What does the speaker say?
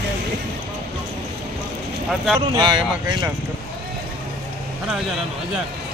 હા, એમાં કૈલાસ. 1000 1000.